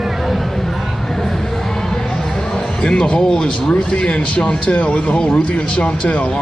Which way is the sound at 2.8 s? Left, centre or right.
Left.